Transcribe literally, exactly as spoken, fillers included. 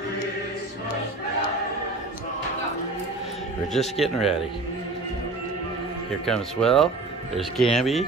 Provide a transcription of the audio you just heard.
We're just getting ready. Here comes Will. There's Gamby.